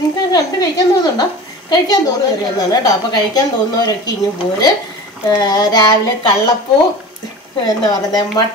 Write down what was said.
നിങ്ങൾക്ക് കണ്ട് കഴിക്കാൻ തോന്നുന്നുണ്ടോ? കഴിക്കാൻ തോന്നുന്നവരൊന്നാണ് കേട്ടോ. അപ്പോൾ കഴിക്കാൻ തോന്നുന്നവരൊക്കെ ഇങ്ങ് പോര്. രാവിലെ കള്ളപ്പവും എന്താ പറയുന്നത്.